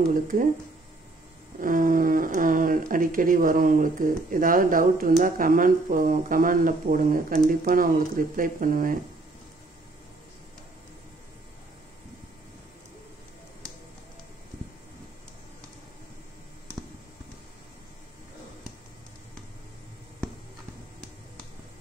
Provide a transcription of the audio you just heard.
உங்களுக்கு அடிக்கடி வரும். உங்களுக்கு ஏதாவது டவுட் இருந்தால் கமெண்டில் போடுங்க, கண்டிப்பாக நான் உங்களுக்கு ரிப்ளை பண்ணுவேன்.